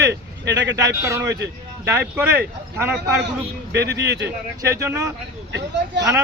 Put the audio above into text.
এটাকে ডাইভ করানো হয়েছে, ডাইভ করে থানার পাড়গুলো বেঁধে দিয়েছে। সেই জন্য থানার।